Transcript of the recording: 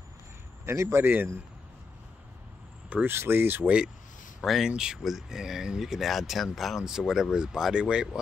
Anybody in Bruce Lee's weight range, and you can add 10 pounds to whatever his body weight